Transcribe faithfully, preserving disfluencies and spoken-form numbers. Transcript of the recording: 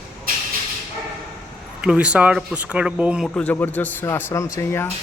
એટલું વિશાળ, પુષ્કળ, બહુ મોટું જબરજસ્ત આશ્રમ છે અહીંયા.